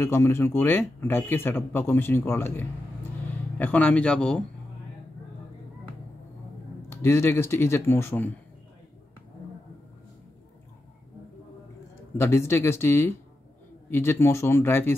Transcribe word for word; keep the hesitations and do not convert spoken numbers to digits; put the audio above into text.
Combination করে ড্রাইভকে set up বা commissioning করা লাগে। এখন আমি যাব Digitek S T E Z motion. The Digitek S T E Z motion drive is.